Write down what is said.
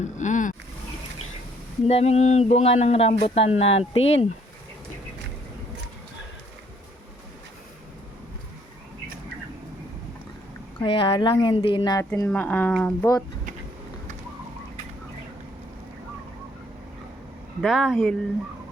Ang daming bunga ng rambutan natin. Kaya lang hindi natin maabot. Dahil